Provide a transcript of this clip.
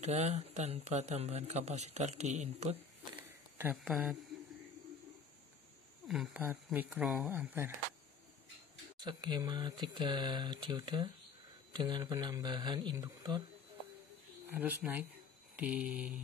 Tanpa tambahan kapasitor di input dapat 4 mikroampere. Skema 3 dioda dengan penambahan induktor harus naik di